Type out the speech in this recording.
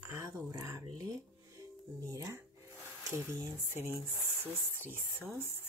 Adorable. Mira qué bien se ven sus rizos.